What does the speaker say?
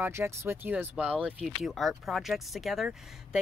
Projects with you as well. If you do art projects together, they